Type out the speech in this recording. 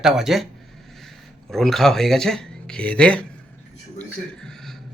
বাজে, রোল খাওয়া হয়ে গেছে, খেয়ে দে।